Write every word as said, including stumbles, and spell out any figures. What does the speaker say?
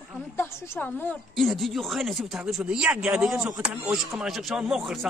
Ҳам даҳ шуша мурд. Ина дидӣ, хай насиб тақдир шуда. Як якдигар шо қитами ошиқ машиқ шаванд, мо хурсанд.